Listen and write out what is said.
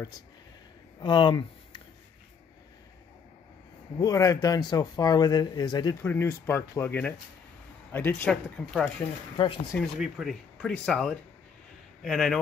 What I've done so far with it is I did put a new spark plug in it. I did check the compression. The compression seems to be pretty solid. And I know